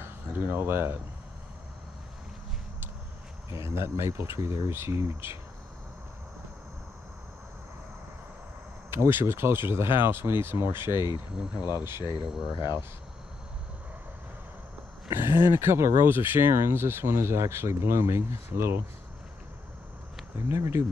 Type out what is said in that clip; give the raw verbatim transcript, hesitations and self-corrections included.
I do know that. And that maple tree there is huge. I wish it was closer to the house. We need some more shade. We don't have a lot of shade over our house. And a couple of rows of Sharons. This one is actually blooming a little. They never do.